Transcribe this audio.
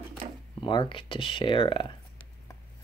Mark Teixeira.